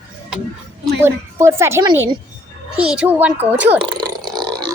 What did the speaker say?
เปิดแฟลชให้มันเห็น Three, two, one, go shoot.